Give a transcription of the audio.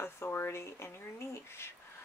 authority in your niche.